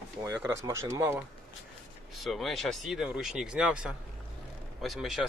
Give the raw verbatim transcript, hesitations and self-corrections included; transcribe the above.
О, якраз машин мало. Все, ми зараз їдемо, ручник знявся. Ось ми зараз.